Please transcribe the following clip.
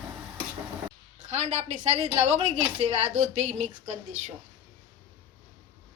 ખાંડ આપણી સારી રીતના ઓગળી ગઈ છે. આ દૂધ ભેગી મિક્સ કરી દઈશું.